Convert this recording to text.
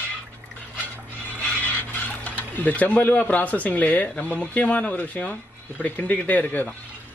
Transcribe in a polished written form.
இந்த செம்பலுவா ப்ராசஸிங்லேயே ரொம்ப முக்கியமான ஒரு விஷயம் இப்படி கிண்டிக்கிட்டே இருக்கிறது தான்.